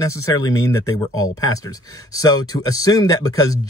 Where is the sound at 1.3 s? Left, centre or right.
Left.